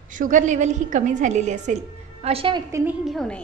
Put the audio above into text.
Sugar level ही कमी झालेली असेल अशा व्यक्तींनीही घेऊ नये.